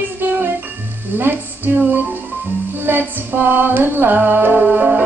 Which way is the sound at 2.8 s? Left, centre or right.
Right.